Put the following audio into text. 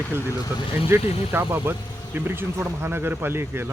देखील दिलं होतं. NGTने त्याबाबत पिंपरी चिंचवड महानगरपालिकेला.